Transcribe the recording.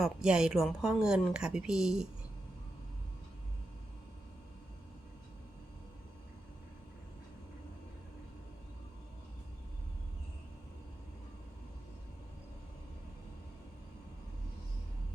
อบใหญ่หลวงพ่อเงินค่ะพี่ๆ